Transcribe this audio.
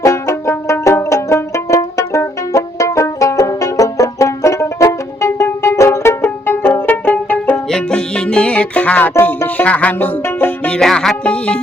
এদিনে খাটি স্বামী রাহাতি।